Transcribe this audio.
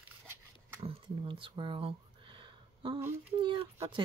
In one swirl. Yeah, I'd say.